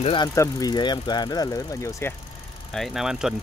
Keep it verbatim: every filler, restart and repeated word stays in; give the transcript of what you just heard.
Rất là an tâm vì em cửa hàng rất là lớn và nhiều xe. Đấy, làm ăn chuẩn.